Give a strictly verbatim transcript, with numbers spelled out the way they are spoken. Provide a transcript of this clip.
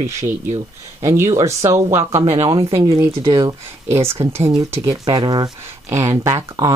Appreciate you. And you are so welcome. And the only thing you need to do is continue to get better and back on.